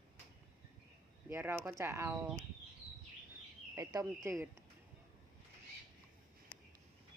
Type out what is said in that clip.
เดี๋ยวเราก็จะเอา ไปต้มจืด